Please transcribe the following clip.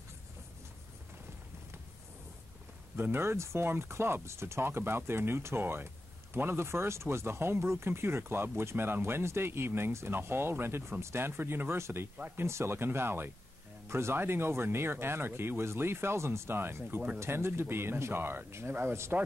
The nerds formed clubs to talk about their new toy. One of the first was the Homebrew Computer Club, which met on Wednesday evenings in a hall rented from Stanford University in Silicon Valley. Presiding over near anarchy was Lee Felsenstein, who pretended to be in charge. I would start.